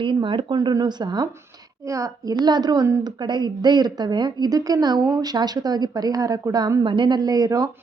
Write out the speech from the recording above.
Clean ಮಾಡಿಕೊಂಡ್ರೂ ಸಹ ಎಲ್ಲಾದರೂ ಒಂದು ಕಡೆ ಇದ್ದೇ ಇರ್ತವೆ. ಇದಕ್ಕೆ ನಾವು ಶಾಶ್ವತವಾಗಿ ಪರಿಹಾರ ಕೂಡ ಮನೆಯಲ್ಲೇ ಇರೋ.